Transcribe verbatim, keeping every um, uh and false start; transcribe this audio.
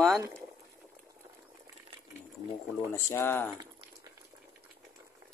Kumukulo na siya.